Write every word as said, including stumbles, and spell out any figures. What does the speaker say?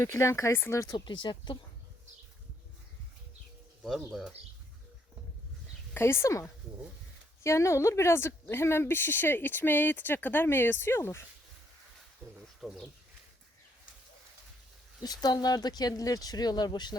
Dökülen kayısıları toplayacaktım. Var mı bayağı? Kayısı mı? Hı hı. Ya ne olur, birazcık hemen bir şişe içmeye yetecek kadar meyve suyu olur. Olur, tamam. Üst dallarda kendileri çürüyorlar boşuna.